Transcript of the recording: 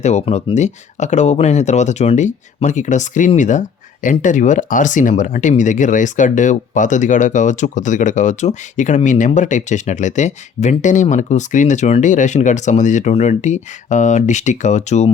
అయితే ఓపెన్ అవుతుంది. అక్కడ ఓపెన్ అయిన తర్వాత చూడండి, మనకి ఇక్కడ స్క్రీన్ మీద enter your RC number, అంటే మీ దగ్గర రైస్ కార్డు పాతది కూడా కావచ్చు, కొత్తది కూడా కావచ్చు, ఇక్కడ మీ నెంబర్ టైప్ చేసినట్లయితే వెంటనే మనకు స్క్రీన్ మీద చూడండి, రేషన్ కార్డుకి సంబంధించినటువంటి డిస్టిక్ కావచ్చు,